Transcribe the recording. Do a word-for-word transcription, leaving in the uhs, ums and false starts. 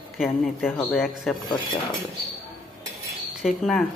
নিতে হবে, অ্যাকসেপ্ট করতে হবে, ঠিক না?